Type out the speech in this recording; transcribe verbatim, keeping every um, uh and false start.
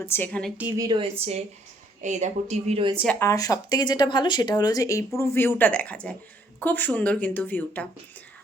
হচ্ছে এখানে টিভি রয়েছে, এই দেখো টিভি রয়েছে। আর সব থেকে যেটা ভালো সেটা হলো যে এই পুরো ভিউটা দেখা যায়, খুব সুন্দর কিন্তু ভিউটা।